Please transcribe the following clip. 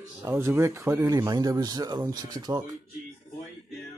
I was awake quite early, mind. I was around 6 o'clock.